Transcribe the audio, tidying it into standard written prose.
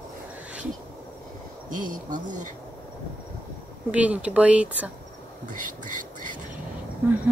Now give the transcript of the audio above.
Эй, малыш. Бедненький боится. Дышит, дышит, дышит. Угу.